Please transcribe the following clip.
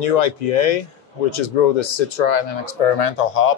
New IPA, which is brewed with Citra and an experimental hop.